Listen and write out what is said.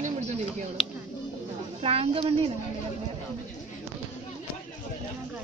Planck വണ്ടി.